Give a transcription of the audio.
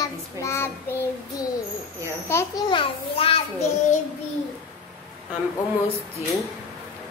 My baby. Yeah. That's my baby. I'm almost due.